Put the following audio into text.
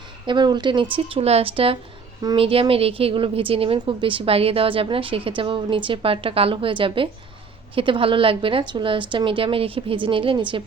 এবার উল্টে নিচ্ছি। চুলা আঁচটা মিডিয়ামে রেখে এগুলো ভেজে নেবেন, খুব বেশি বাড়িয়ে দেওয়া যাবে না, সেক্ষেত্রে আবার নিচের পাটটা কালো হয়ে যাবে, খেতে ভালো লাগবে না। চুলা আঁচটা মিডিয়ামে রেখে ভেজে নিলে নিচের